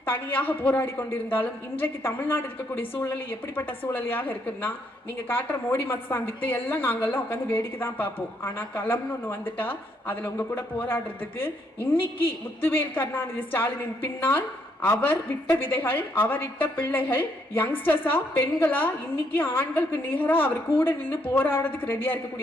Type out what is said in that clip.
தனியாக போராடி கொண்டிருந்தாலும் இன்றைக்கு தமிழ்நாடு இருக்கக்கூடிய சூழ்நிலை எப்படிப்பட்ட சூழ்நிலையாக இருக்குன்னா, நீங்க காட்டுற மோடி மஸ்தான் வித்தையெல்லாம் நாங்கெல்லாம் உட்காந்து வேடிக்கை தான் பார்ப்போம். ஆனா களம்னு ஒன்று வந்துட்டா அதுல உங்க கூட போராடுறதுக்கு இன்னைக்கு முத்துவேல் கருணாநிதி ஸ்டாலினின் பின்னால் அவர் விட்ட விதைகள், அவர் இட்ட பிள்ளைகள், யங்ஸ்டர்ஸா பெண்களா இன்னைக்கு ஆண்களுக்கு நிகரா அவர் கூட நின்று போராடுறதுக்கு ரெடியா இருக்கக்கூடிய.